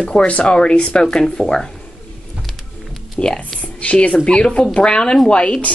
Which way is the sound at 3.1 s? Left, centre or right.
Left.